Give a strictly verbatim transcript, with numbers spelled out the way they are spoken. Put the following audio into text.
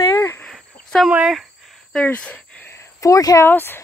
There, somewhere, there's four cows.